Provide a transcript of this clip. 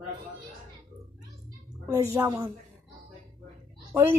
Where's that one? What are